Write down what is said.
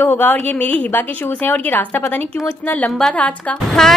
होगा। और ये मेरी हिबा के शूज हैं और ये रास्ता पता नहीं क्यों इतना लंबा था आज का।